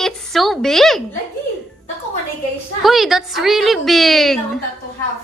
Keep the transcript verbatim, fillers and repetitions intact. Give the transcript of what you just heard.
It's so big. Lagi. Dako man ay guys siya. Huy, that's really big. To half.